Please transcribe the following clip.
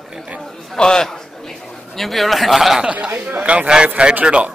您别乱讲。刚才才知道。